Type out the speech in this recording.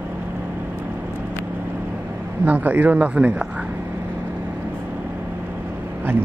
なんかいろんな船があります。